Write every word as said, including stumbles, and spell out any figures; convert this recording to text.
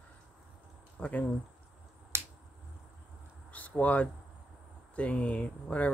Fucking squad thingy, whatever.